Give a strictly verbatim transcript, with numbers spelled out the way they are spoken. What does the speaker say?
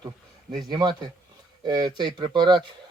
Не знімати. Е, Цей препарат.